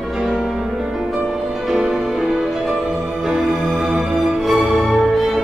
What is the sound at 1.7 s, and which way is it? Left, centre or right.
Music, centre.